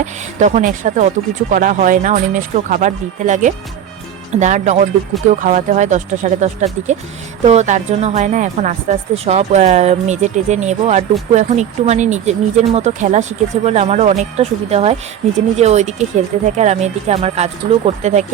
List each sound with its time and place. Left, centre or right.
0.0 s a woman's voice: right